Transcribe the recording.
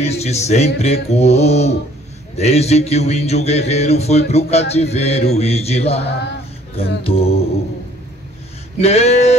Triste sempre ecoou, desde que o índio guerreiro foi pro cativeiro e de lá cantou.